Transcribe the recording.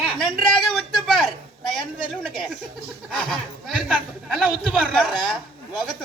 நன்றாக உத்து பார். நான் என்ன தெரியல உனக்கு. நல்லா உத்து பாருடா. முகத்தை.